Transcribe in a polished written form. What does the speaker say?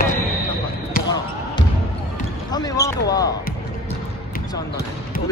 なんかわからん。タメはちゃんだね。